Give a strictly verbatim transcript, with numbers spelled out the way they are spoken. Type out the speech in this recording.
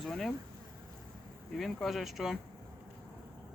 Дзвонив, і він каже, що.